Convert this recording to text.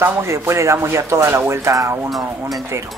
Y después le damos ya toda la vuelta a uno entero.